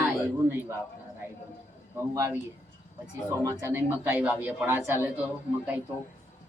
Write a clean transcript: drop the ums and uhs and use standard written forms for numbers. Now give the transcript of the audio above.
એવું નહીં વાવતા રાયડો. ઘઉં વાવીએ, પછી ચોમાસાને મકાઈ વાવીએ, પણ આ ચાલે તો મકાઈ તો.